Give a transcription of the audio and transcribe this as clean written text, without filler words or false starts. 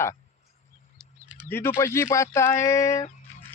जीदू पशी पास्ता आहे.